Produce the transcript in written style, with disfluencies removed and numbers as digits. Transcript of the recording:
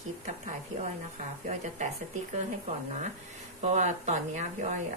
คลิปทักทายพี่อ้อยนะคะ พี่อ้อยจะแตะสติกเกอร์ให้ก่อนนะ เพราะว่าตอนนี้พี่อ้อย